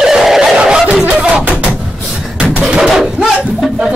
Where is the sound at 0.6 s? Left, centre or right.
Right.